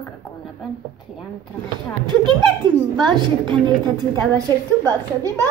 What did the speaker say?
კაკუნებენ მთლიანად რაღაცა. თუ გინდათ ბავშვებთან ერთად ვითამაშებთ, თუ ბავშვები.